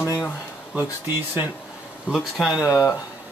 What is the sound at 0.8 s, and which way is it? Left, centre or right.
Speech, right.